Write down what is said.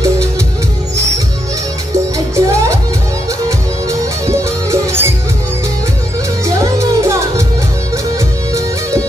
Ajo. Jangan.